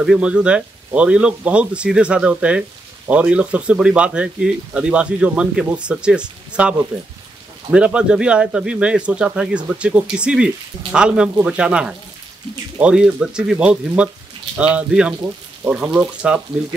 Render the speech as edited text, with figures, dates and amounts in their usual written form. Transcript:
सभी मौजूद है और ये लोग बहुत सीधे साधे होते हैं। और ये लोग सबसे बड़ी बात है कि आदिवासी जो मन के बहुत सच्चे साफ होते हैं। मेरा पास जब भी आए तभी मैं सोचा था कि इस बच्चे को किसी भी हाल में हमको बचाना है और ये बच्चे भी बहुत हिम्मत दी हमको और हम लोग साथ मिलके।